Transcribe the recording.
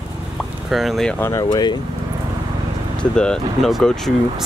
Currently on our way to the Ngohiong